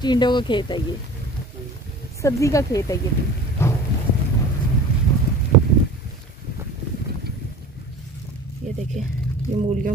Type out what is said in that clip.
टिंडों का खेत है ये, सब्जी का खेत है ये भी। ये देखें, ये मूलियों।